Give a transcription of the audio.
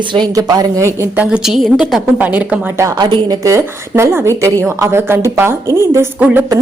இங்க பாருங்க, என் தங்கச்சி எந்த தப்பும் பண்ணிருக்க மாட்டா, அது எனக்கு நல்லாவே தெரியும். அவ கண்டிப்பா இனி இந்த ஸ்கூல்ல.